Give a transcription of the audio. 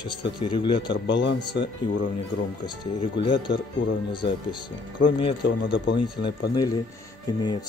Частоты, регулятор баланса и уровня громкости, регулятор уровня записи. Кроме этого, на дополнительной панели имеется